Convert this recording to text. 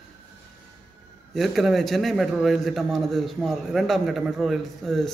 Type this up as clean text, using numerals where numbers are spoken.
ஏற்கனவே Chennai metro rail திட்டமானது சுமார் இரண்டாம் கட்ட மெட்ரோ ரயில்.